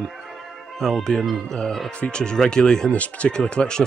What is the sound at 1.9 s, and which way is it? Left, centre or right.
Speech, left.